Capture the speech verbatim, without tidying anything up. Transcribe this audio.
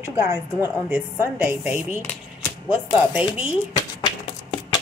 What you guys doing on this Sunday, baby? What's up, baby?